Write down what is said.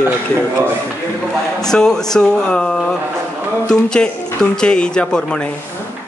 Okay. So तुमचे एजा प्रमाणे.